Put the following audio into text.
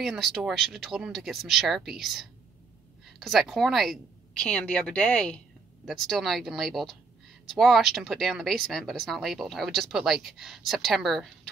In the store, I should have told him to get some Sharpies. Because that corn I canned the other day, that's still not even labeled. It's washed and put down in the basement, but it's not labeled. I would just put like September.